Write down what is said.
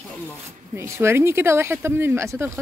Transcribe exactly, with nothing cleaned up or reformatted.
شاء الله. ماشي، وريني كده واحد طب من المقاسات الخاصة.